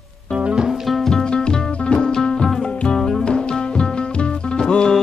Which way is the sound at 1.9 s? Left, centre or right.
Left.